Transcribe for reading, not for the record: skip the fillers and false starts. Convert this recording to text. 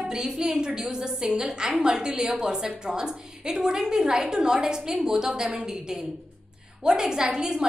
Briefly introduce the single and multilayer perceptrons, it wouldn't be right to not explain both of them in detail. What exactly is